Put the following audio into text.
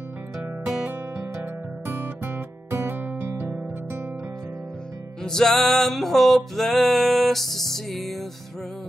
And I'm hopeless to see you through.